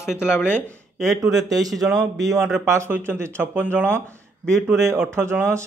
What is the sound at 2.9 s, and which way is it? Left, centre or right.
Speech, right.